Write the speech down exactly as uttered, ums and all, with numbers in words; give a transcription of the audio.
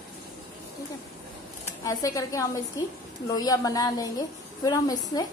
ठीक है, ऐसे करके हम इसकी लोइयां बना लेंगे। फिर हम इससे।